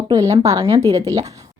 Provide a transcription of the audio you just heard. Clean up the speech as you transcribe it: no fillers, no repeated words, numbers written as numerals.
എല്ലാം പറഞ്ഞാൽ തീരത്തില്ല.